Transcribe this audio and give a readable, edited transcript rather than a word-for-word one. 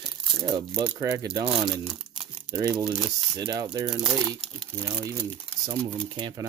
Yeah, butt crack of dawn, and they're able to just sit out there and wait. You know, even some of them camping